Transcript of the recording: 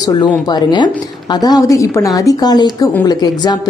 சொல்லுவோம் பாருங்க. அதாவது இப்ப நான் அதிகாலைக்கு உங்களுக்கு எக்ஸாம்பிள்.